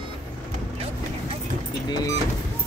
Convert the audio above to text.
Ini.